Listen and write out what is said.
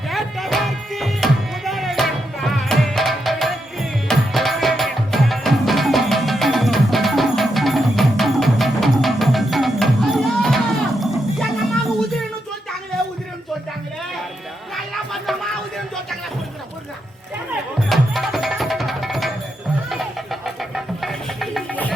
கேட்டவர்க்கு உதரம் என்றாரே, எனக்கு உதரம் என்றாரே. ஐயோ, எங்க அம்மாவுக்கு உதிரன்னு சொல்லிட்டாங்களே, உதிரன்னு சொல்லிட்டாங்களே. நல்லா பண்ணம்மா, உதிரன்னு சொல்லிட்டாங்களே. புரியுதுடா, புரியுதுடா.